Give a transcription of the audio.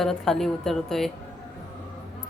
करत खाली उतरतोय.